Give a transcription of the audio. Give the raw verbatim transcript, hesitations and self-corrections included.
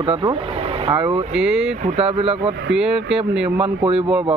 খুঁটাটো। আৰু এই খুঁটাবিলাকত peer Cape নিৰ্মাণ কৰিবৰ বাবে।